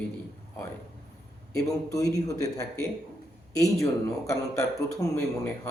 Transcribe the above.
হয় এবং তৈরি হতে থাকে এই জন্য, কারণ তার প্রথমে মনে হয়।